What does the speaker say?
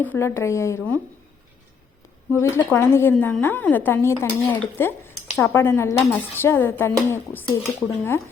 ஃபுல்லாக ட்ரை ஆயிரும். உங்கள் வீட்டில் குழந்தைங்க இருந்தாங்கன்னா அந்த தண்ணியை தனியாக எடுத்து சாப்பாடை நல்லா மசிச்சு அதை தண்ணியை சேர்த்து கொடுங்க.